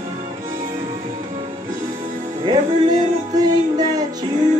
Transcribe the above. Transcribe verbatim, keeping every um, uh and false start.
Every little thing that you